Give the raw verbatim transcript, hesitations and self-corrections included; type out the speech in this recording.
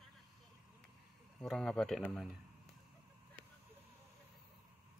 Orang apa, Dek, namanya?